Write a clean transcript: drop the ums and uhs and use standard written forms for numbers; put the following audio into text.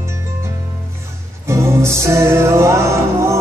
O seu amor.